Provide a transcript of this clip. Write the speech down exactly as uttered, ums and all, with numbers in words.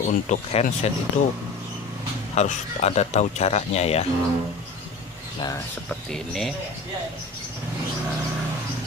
Untuk handset itu harus ada tahu caranya ya. Nah, seperti ini. Nah.